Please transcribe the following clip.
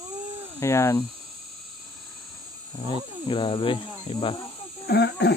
Ayan. Alright, grabe. Iba.